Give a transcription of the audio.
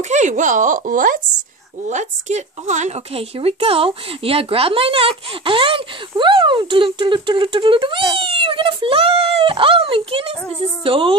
Okay, well, let's get on. Okay, here we go. Yeah, grab my neck and woo! We're gonna fly. Oh my goodness, this is so